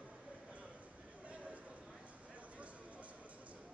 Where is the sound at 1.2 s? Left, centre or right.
Right.